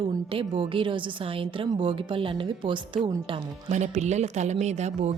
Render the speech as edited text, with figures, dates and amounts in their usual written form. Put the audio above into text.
ఉంటే భోగి రోజు సాయంత్రం భోగిపళ్ళు అన్నవి పోస్తూ ఉంటాము. మన పిల్లల తల మీద భోగి.